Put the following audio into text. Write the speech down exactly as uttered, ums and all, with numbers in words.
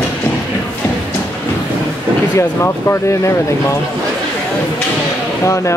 He's got his mouth guarded and everything, Mom. Oh no.